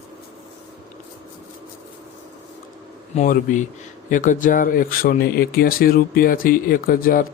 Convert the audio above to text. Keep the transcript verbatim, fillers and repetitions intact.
મોરબી એક હજાર એકસો ને એક્યાસી રૂપિયાથી એક હજાર.